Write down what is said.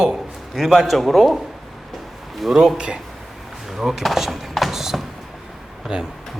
일반적으로 요렇게 보시면 됩니다. 수성. 그래.